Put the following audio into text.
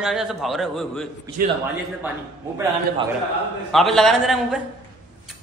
ऐसे भाग रहा है, ओए ओए पीछे लगवा लिया इसने पानी, मुंह पे लगाने से भाग रहा है। वहाँ पे लगाना जरा मुंह पे।